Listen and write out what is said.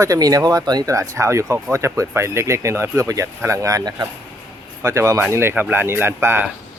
ก็จะมีนะเพราะว่าตอนนี้ตลาดเช้าอยู่เขาก็จะเปิดไฟเล็กๆน้อยๆเพื่อประหยัดพลังงานนะครับ ก็จะประมาณนี้เลยครับร้านนี้ร้านป้า